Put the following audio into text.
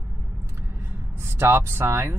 Stop signs.